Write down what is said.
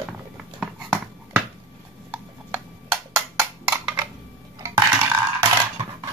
(no speech)